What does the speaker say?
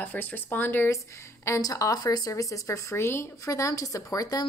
first responders, and to offer services for free for them to support them.